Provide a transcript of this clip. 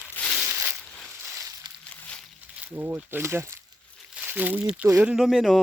요거 또 이제 요거 또 요래 놓으면은.